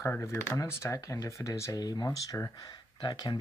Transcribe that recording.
Card of your opponent's deck, and if it is a monster that can